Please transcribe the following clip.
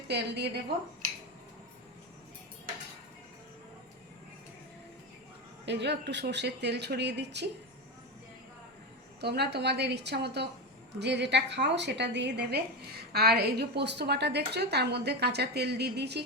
তেল দিয়ে দেব। এই যে একটু সর্ষের তেল ছড়িয়ে দিচ্ছি। তোমরা তোমাদের ইচ্ছা মতো যে যেটা খাও সেটা দিয়ে দেবে। আর এই যে পোস্ত বাটা দেখছো, তার মধ্যে কাঁচা তেল দিয়ে দিয়েছি।